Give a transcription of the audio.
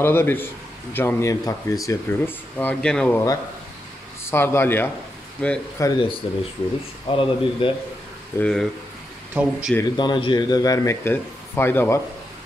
Arada bir canlı yem takviyesi yapıyoruz. Genel olarak sardalya ve karidesle besliyoruz. Arada bir de tavuk ciğeri, dana ciğeri de vermekte fayda var.